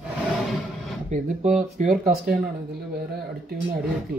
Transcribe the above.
അപ്പോൾ ഇതിപ്പോൾ pure cast iron ആണ്, ഇതിൽ വേറെ അഡിറ്റീവ് ഒന്നും ആഡ് ചെയ്തിട്ടില്ല.